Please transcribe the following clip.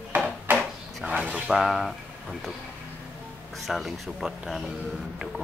Jangan lupa untuk saling support dan dukung.